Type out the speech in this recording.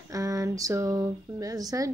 And so, as I said,